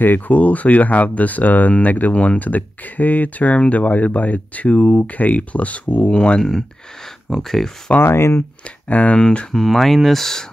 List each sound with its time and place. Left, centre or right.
0.0 s speech: left
7.2 s speech: centre
8.0 s speech: left
8.4 s speech: left
9.5 s speech: centre